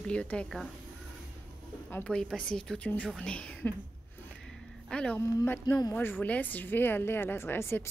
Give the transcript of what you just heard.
Bibliothèque, hein. On peut y passer toute une journée. Alors maintenant, moi je vous laisse, je vais aller à la réception.